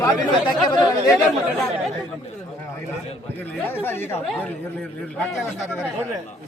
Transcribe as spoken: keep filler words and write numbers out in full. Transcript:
ಧಕ್ಕೆ ಬಂದ್ರೆ.